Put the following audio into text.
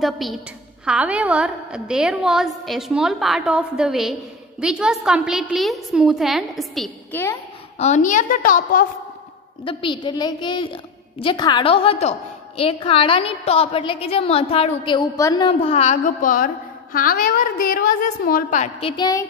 The pit. However, there was a small part of the way which was completely smooth and steep. કે near the top of the pit, એટલે કે જે ખાડો હતો એ ખાડાની ટોપ, એટલે કે જે મથાળું કે ઉપરના ભાગ પર, however, there was a small part, કે ત્યાં એક.